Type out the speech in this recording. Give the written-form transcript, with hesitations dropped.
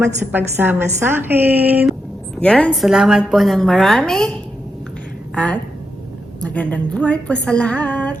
Sa pagsama sa akin. Yan, salamat po ng marami. At magandang buhay po sa lahat.